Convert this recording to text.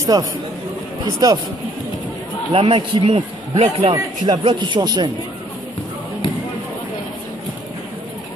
Christophe, Christophe, la main qui monte, bloque-la. Tu la bloques et tu enchaînes.